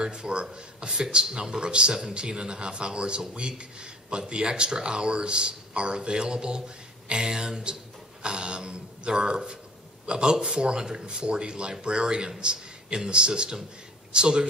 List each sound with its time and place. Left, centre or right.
0.0 s a man's voice: right